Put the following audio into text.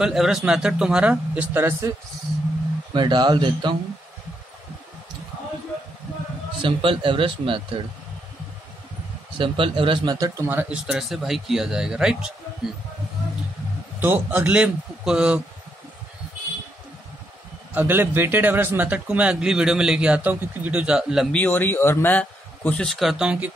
Average method तुम्हारा इस तरह से मैं डाल देता हूँ। Simple average method तुम्हारा इस तरह से भाई किया जाएगा, राइट। तो अगले weighted average method को मैं अगली वीडियो में लेके आता हूँ, क्योंकि वीडियो लंबी हो रही और मैं कोशिश करता हूँ कि।